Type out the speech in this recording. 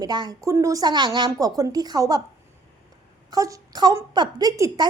ไม่ได้ คุณดูสง่างามกว่าคนที่เขาแบบ เขาแบบด้วยจิตใต้